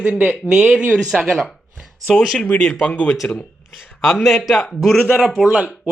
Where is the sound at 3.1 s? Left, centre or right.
Centre.